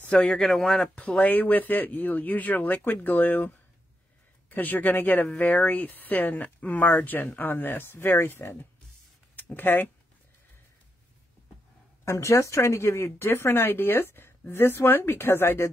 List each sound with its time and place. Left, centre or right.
0.0 s speech: centre
0.9 s speech: left
12.0 s speech: left